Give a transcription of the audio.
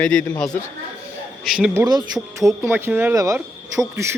Yedim hazır. Şimdi burada çok torklu makineler de var. Çok düşük.